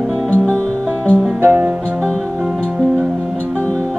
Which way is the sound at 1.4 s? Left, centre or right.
Right.